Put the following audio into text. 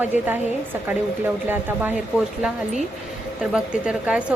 मजेत आहे. सकाळी उठल्या उठल्या आता बाहेर पोचला आली तर बघते तर काय.